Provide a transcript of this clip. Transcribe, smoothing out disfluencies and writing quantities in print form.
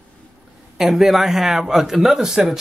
And then I have another set of